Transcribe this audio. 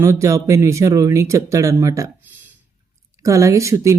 Manoj job పోయిన విషయం రోహిణికి చెప్తాడనమాట. అలాగే శృతిని.